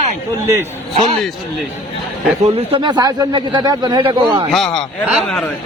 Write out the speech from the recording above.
40। 40। 40 তো মে সাইজ নাকি তা বেচবেন সেটা কোয়া। হ্যাঁ হ্যাঁ।